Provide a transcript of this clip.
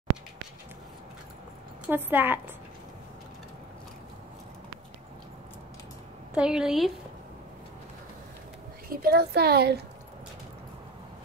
What's that? Is that your leaf? Keep it outside.